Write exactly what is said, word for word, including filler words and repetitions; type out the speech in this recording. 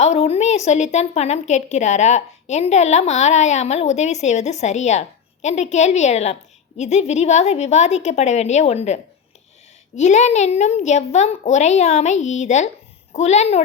அவர் உண்மையை சொல்லித்தான் பணம் கேட்கிறாரா என்றெல்லாம் ஆராயாமல் உதவி செய்வது சரியா என்ற கேள்வி எழலாம். இது விரிவாக விவாதிக்கப்பட வேண்டிய ஒன்று. இலனென்னும் எவ்வம் உரையாமை ஈதல் குலனுடை.